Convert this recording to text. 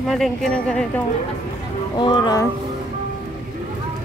Malengke na ganitong oras.